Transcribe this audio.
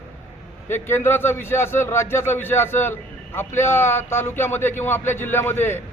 हे केंद्राचा विषय असेल, राज्याचा विषय असेल, आपल्या तालुक्यामध्ये किंवा आपल्या जिल्ह्यामध्ये.